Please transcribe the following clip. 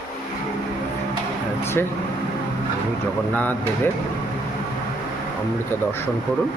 হচ্ছে প্রভু জগন্নাথ দেবের অমৃত দর্শন করুন।